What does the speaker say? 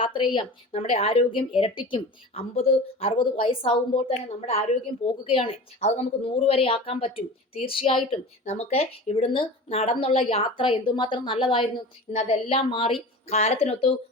യാത്ര ചെയ്യാം. നമ്മുടെ ആരോഗ്യം ഇരട്ടിക്കും. 50-60 വയസ്സാവുമ്പോൾ തന്നെ നമ്മുടെ ആരോഗ്യം പോകുകയാണ്. അത് നമുക്ക് 100 വരെ ആക്കാൻ പറ്റും. തീർച്ചയായിട്ടും നമുക്ക് ഇവിടുന്ന് നടന്നുള്ള യാത്ര എന്തുമാത്രം നല്ലതായിരുന്നു. ഇന്നതെല്ലാം മാറി കാലത്തിനൊത്ത്.